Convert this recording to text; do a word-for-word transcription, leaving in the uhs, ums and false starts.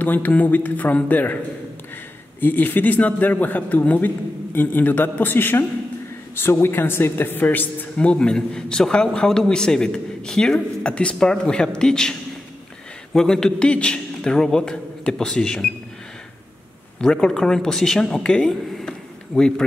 Going to move it from there. If it is not there, we have to move it in, into that position so we can save the first movement. So how, how do we save it? Here at this part we have teach. We're going to teach the robot the position. Record current position, okay. We press